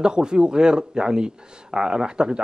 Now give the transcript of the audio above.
التدخل فيه غير يعني أنا أعتقد.